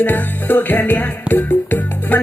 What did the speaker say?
นะตัวแค่เนี้ย